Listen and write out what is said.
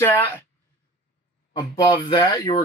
Above that, you are